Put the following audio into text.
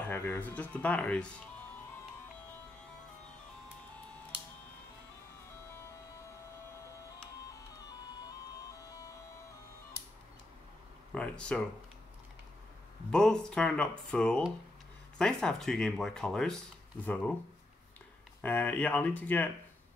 Heavier? Is it just the batteries? Right, so both turned up full. It's nice to have two Game Boy Colors, though. Yeah, I'll need to get.